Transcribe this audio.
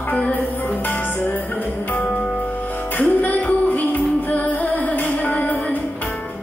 Frunze, câte cuvinte.